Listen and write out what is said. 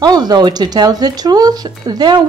Although, to tell the truth, there